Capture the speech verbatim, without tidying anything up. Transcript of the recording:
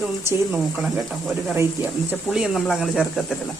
ഇതൊന്ന് ചെയ്ത് നോക്കണം കേട്ടോ, ഒരു വെറൈറ്റിയാണ്. എന്ന് വെച്ചാൽ പുളിയൊന്നും നമ്മളങ്ങനെ ചേർക്കത്തില്ലല്ലോ.